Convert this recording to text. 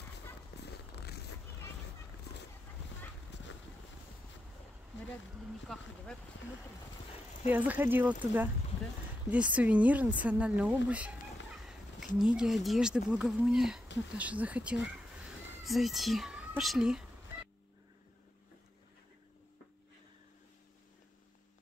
Наряд для Никаха, давай посмотрим. Я заходила туда. Да? Здесь сувениры, национальная обувь, книги, одежда, благовония. Наташа захотела зайти. Пошли.